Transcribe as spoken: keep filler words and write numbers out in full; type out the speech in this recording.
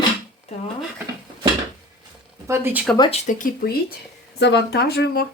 Так. Водичка, бачите, кипить. Завантажуємо.